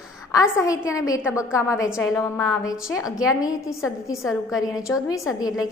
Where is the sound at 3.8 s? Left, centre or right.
Centre.